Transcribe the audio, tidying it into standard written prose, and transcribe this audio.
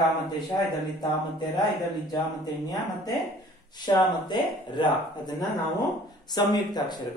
ಮತ್ತೆ ಶ, ಇದರಲ್ಲಿ ತ ಮತ್ತೆ ರ, ಇದರಲ್ಲಿ ಜ ಮತ್ತೆ ನ್ಯ ಮತ್ತೆ ಶ ಮತ್ತೆ ರ. ಅದನ್ನ ನಾವು ಸಂಯುಕ್ತಾಕ್ಷರಗಳು.